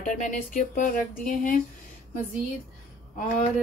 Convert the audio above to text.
मैंने इसके ऊपर रख दिए हैं मज़ीद। और।